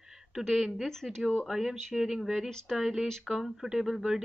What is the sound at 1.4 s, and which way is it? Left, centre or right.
Speech, centre.